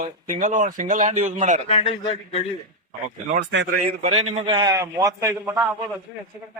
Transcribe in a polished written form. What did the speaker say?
Single single hand use ಮಾಡ್ಯಾರ. ಗಾಡಿ ಇದೆ. ಓಕೆ, ನೋಡಿ ಸ್ನೇಹಿತರೆ, ಇದು ಬರೇ ನಿಮಗ 35 ಮಟ ಆಗ್ಬೋದಲ್ರಿ ಹೆಚ್ಚು ಕಡಿಮೆ.